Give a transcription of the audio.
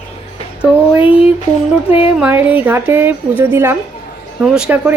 তো এই কুণ্ডতে মায়ের এই ঘাটে পুজো দিলাম, নমস্কার করে।